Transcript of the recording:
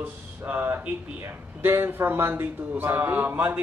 8 p.m. Then from Monday to Sunday? Monday.